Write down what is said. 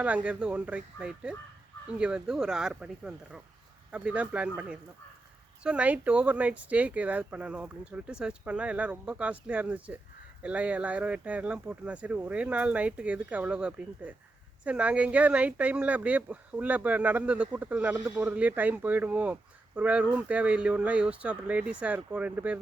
அங்கேருந்து 1:30க்கு ஃப்ளைட்டு, இங்கே வந்து ஒரு 6 மணிக்கு வந்துடுறோம். அப்படி தான் பிளான் பண்ணியிருந்தோம். So night over night ஸ்டேக்கு ஏதாவது பண்ணணும் அப்படின்னு சொல்லிட்டு சர்ச் பண்ணால் எல்லாம் ரொம்ப காஸ்ட்லியாக இருந்துச்சு. எல்லாம் 7000 8000லாம் போட்டிருந்தா. சரி, ஒரே நாள் நைட்டுக்கு எதுக்கு அவ்வளவு அப்படின்ட்டு. சரி, நாங்கள் எங்கேயாவது நைட் டைமில் அப்படியே உள்ளே இப்போ நடந்து அந்த கூட்டத்தில் நடந்து போகிறதுலேயே டைம் போயிடுமோ, ஒரு வேளை ரூம் தேவையில்லையோன்னெலாம் யோசிச்சோம். அப்புறம் லேடிஸாக இருக்கும், 2 பேர்.